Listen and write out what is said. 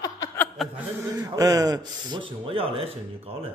哎，反正这个价位，我行我要来行你搞来。